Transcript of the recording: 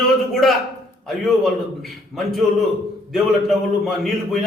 రోజు కూడా అయ్యో వాళ్ళు మంచోళ్ళు, దేవుళ్ళు అట్లా వాళ్ళు, మా నీళ్లు పోయినా.